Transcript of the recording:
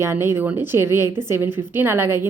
ఇదిగోండి చెర్రీ అయితే 7:15 అలాగ.